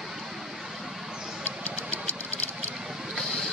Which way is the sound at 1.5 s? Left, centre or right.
Right.